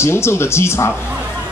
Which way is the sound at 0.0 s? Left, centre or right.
Left.